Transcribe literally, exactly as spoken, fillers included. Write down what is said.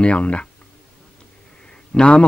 Naama.